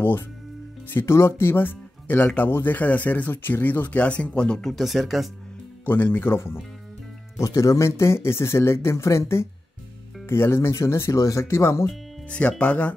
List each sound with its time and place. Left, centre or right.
0.8 s speech: left; by 4.7 s centre
4.7 s speech: centre
5.9 s speech: left
7.3 s speech: left
12.3 s speech: left